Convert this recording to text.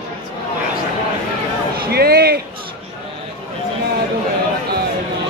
Shit!